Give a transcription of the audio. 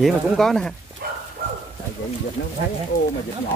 Vậy mà cũng có nè. Tại vậy vịt nó không thấy, ô mà vịt nhỏ.